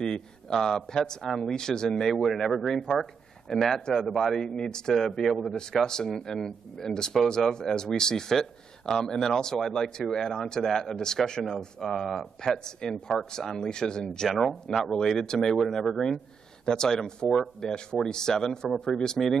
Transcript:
The pets on leashes in Maywood and Evergreen Park, and that the body needs to be able to discuss and dispose of as we see fit. And then also I'd like to add on to that a discussion of pets in parks on leashes in general, not related to Maywood and Evergreen. That's item 4-47 from a previous meeting.